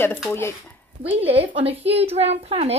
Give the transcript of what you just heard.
Together for you. We live on a huge round planet.